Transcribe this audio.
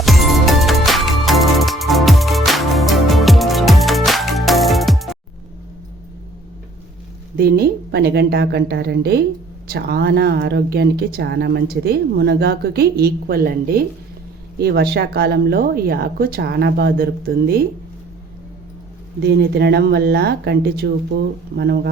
దీన్ని పనిగంటాకు అంటారండి. చాలా ఆరోగ్యానికి చాలా మంచిది. మునగాకుకి ఈక్వల్ అండి. ఈ వర్షాకాలంలో ఈ ఆకు చాలా బాగా దొరుకుతుంది. దీన్ని తినడం వల్ల కంటి చూపు, మనం.